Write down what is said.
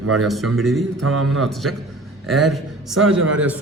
Varyasyon 1'i değil, tamamını atacak. Eğer sadece varyasyon